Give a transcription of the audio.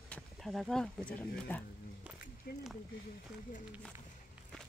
다라가 모자랍니다.